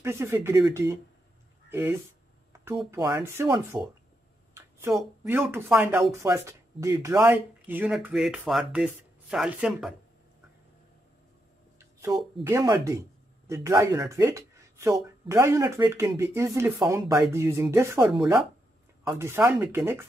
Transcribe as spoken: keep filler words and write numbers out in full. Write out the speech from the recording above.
Specific gravity is two point seven four. So we have to find out first the dry unit weight for this soil sample. So gamma D, the dry unit weight. So dry unit weight can be easily found by the using this formula of the soil mechanics.